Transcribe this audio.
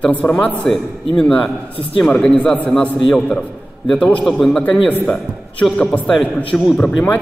Трансформации именно системы организации нас, риэлторов, для того, чтобы наконец-то четко поставить ключевую проблематику.